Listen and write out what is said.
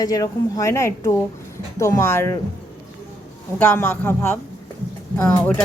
যেরকম হয় না একটু তোমার গা মাখা ভাব, ওটা।